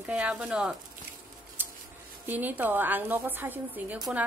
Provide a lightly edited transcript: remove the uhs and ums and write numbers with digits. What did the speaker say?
Hwnkhe abono tini to ang nogo saichung se hwnkhe kuna.